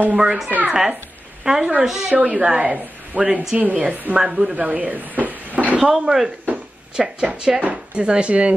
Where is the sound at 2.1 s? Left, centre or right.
Right.